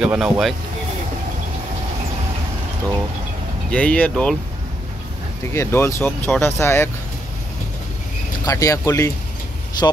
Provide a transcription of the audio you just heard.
का बना हुआ है। तो यही है डोल, ठीक है, डोल शॉप, छोटा सा एक खाटिया कोली शॉप।